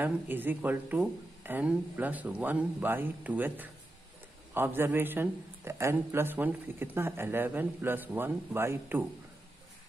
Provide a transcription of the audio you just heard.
M is equal to n plus 1 by 2th observation, तो n plus 1 कितना है 11 plus 1 by 2।